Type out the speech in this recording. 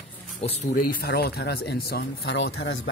اسطوره‌ای فراتر از انسان، فراتر از.